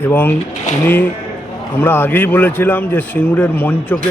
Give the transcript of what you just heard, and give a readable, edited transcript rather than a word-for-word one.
এবং আমরা আগেই বলেছিলাম যে সিঙ্গুরের মঞ্চকে।